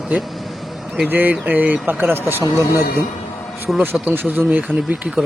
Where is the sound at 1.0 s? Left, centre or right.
Right.